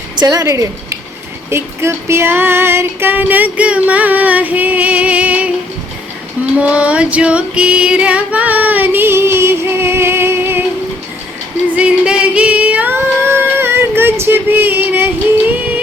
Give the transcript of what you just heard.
चला, रेडी. एक प्यार का नगमा है, मौजों की रवानी है, जिंदगी और कुछ भी नहीं.